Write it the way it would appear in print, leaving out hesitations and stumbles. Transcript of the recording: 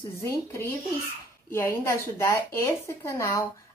Incríveis e ainda ajudar esse canal.